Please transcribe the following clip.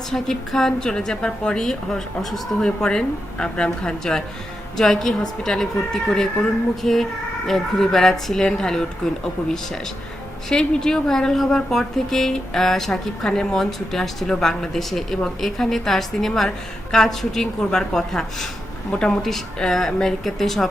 শাকিব খান চলে যাবার পরই অসুস্থ হয়ে পড়েন আবরাম খান জয়। জয়কে হসপিটালে ভর্তি করে করুণ মুখে ঘুরে বেড়াচ্ছিলেন ঢালিউড কুইন অপু বিশ্বাস। সেই ভিডিও ভাইরাল হবার পর থেকেই শাকিব খানের মন ছুটে আসছিল বাংলাদেশে এবং এখানে তার সিনেমার কাজ শুটিং করবার কথা। মোটামুটি আমেরিকাতে সব।